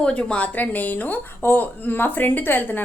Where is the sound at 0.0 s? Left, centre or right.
Centre.